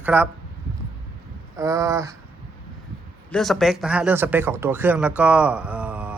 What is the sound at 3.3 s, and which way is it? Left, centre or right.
Speech, centre.